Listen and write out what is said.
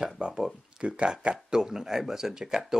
បងប្អូនគឺការកាត់ទោសនឹងឯងបើសិនជាកាត់ទោស។